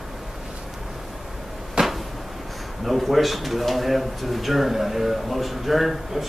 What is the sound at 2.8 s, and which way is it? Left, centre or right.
A man's voice, centre.